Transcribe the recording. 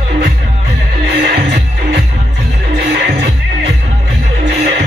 (no speech)